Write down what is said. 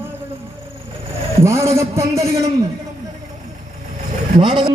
വാടകപ്പന്തലുകളും വാടക.